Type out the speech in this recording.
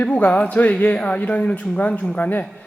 일부가 저에게 이런 중간중간에.